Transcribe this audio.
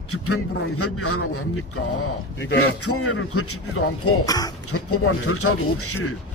집행부랑 협의하라고 합니까? 그러니까 총회를 거치지도 않고 적법한 절차도 없이.